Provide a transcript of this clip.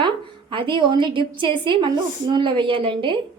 అది only dip చేసి మళ్ళీ నూనెలో వేయాలండి.